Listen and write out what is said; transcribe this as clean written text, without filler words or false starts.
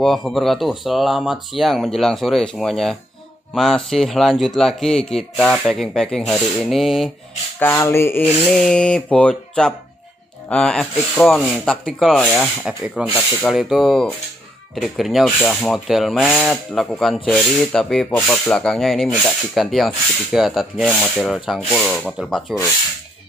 Wabarakatuh. Selamat siang menjelang sore semuanya. Masih lanjut lagi kita packing-packing hari ini. Kali ini bocap F-Ikron Tactical ya. F-Ikron Tactical itu triggernya udah model matte, lakukan jari, tapi popper belakangnya ini minta diganti yang segitiga, tadinya yang model cangkul, model pacul.